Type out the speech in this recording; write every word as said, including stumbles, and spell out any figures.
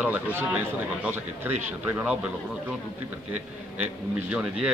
La conseguenza di qualcosa che cresce. Il premio Nobel lo conoscono tutti perché è un milione di euro.